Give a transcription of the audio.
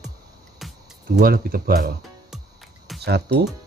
Dua lebih tebal, satu.